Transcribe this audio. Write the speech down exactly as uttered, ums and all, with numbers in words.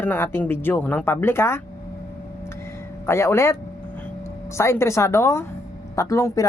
Ng ating video ng public ha. Kaya ulit, sa interesado, tatlong piraso.